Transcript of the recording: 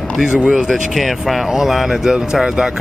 These are wheels that you can find online at dubsandtires.com.